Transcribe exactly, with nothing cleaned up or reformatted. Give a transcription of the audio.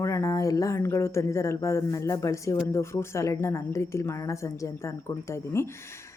ನೋಡೋಣ, ಎಲ್ಲ ಹಣ್ಣುಗಳು ತಂದಿದ್ದಾರಲ್ವ, ಅದನ್ನೆಲ್ಲ ಬಳಸಿ ಒಂದು ಫ್ರೂಟ್ ಸಲಾಡ್ನ ನನ್ನ ರೀತಿಲಿ ಮಾಡೋಣ ಸಂಜೆ ಅಂತ ಅಂದ್ಕೊಳ್ತಾ ಇದ್ದೀನಿ.